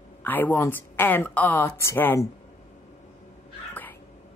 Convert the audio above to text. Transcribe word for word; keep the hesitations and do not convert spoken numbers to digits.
I want M R ten. Okay.